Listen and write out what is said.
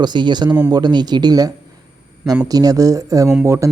Procedures ഒന്നും മുമ്പോട്ട് നീക്കിയിട്ടില്ല. നമുക്കിനി അത് മുമ്പോട്ട്.